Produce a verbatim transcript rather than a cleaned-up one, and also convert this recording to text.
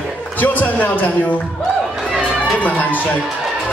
It's your turn now, Daniel. Give him a handshake.